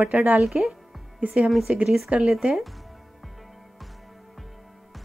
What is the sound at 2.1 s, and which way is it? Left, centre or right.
Speech, right.